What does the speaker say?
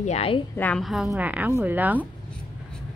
Dễ làm hơn là áo người lớn.